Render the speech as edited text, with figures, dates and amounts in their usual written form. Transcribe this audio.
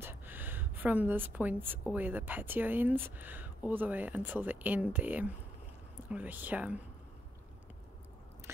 From this point where the patio ends all the way until the end there, over here.